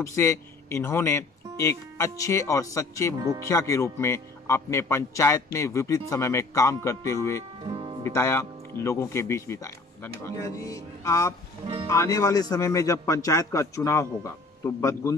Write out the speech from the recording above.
से इन्होंने एक अच्छे और सच्चे मुखिया के रूप में अपने पंचायत में विपरीत समय में काम करते हुए बिताया, लोगों के बीच बिताया। धन्यवाद। मुखिया जी, आप आने वाले समय में जब पंचायत का चुनाव होगा तो बदगुंदा।